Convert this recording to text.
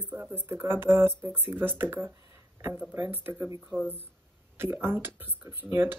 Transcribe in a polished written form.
I still have the sticker, the Specsavers sticker and the brand sticker because they aren't prescription yet.